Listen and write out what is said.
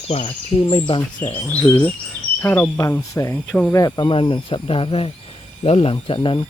กว่าที่ไม่บังแสง หรือถ้าเราบังแสงช่วงแรกประมาณ1สัปดาห์แรก แล้วหลังจากนั้น